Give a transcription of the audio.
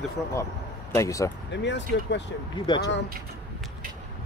The front lobby. Thank you, sir. Let me ask you a question. You betcha.